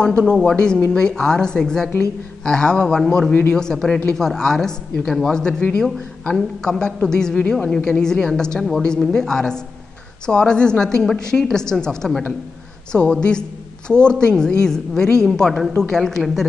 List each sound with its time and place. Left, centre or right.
0.0 s a woman's voice: centre